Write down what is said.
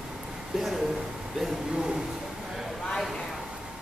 Better than yours. All right now.